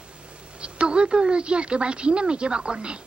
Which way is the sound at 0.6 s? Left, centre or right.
Right.